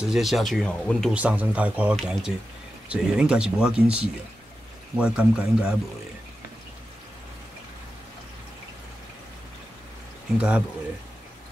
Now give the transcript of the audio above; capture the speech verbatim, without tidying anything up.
直接下去吼，温度上升太快，我惊伊这这药应该是无要紧死的，我的感觉应该还无咧，应该还无咧。